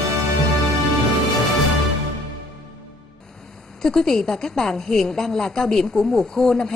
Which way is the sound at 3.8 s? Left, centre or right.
Centre.